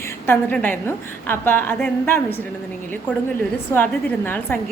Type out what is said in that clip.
തന്നിട്ടുണ്ടായിരുന്നു. അപ്പോൾ അതെന്താണെന്ന് വെച്ചിട്ടുണ്ടെന്നുണ്ടെങ്കിൽ കൊടുങ്ങല്ലൂർ സ്വാതി തിരുനാൾ.